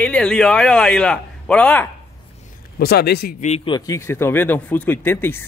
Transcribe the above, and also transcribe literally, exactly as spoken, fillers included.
Ele ali, olha lá, ele lá. Bora lá! Moçada, esse veículo aqui que vocês estão vendo é um Fusca oitenta e